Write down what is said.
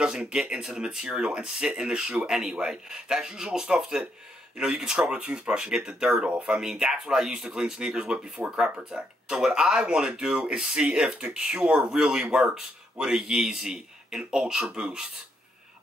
Doesn't get into the material and sit in the shoe anyway. That's usual stuff that, you know, you can scrub with a toothbrush and get the dirt off. I mean, that's what I used to clean sneakers with before Crep Protect. So what I want to do is see if the Cure really works with a Yeezy and Ultra Boost.